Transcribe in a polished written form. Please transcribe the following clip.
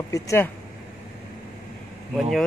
Pizza. 1 euro.